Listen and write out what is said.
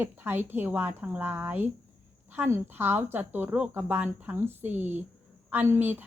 พไทยเทวาทั้งหลาย ท่านท้าวจตุโลกบาลทั้งสี่อันมี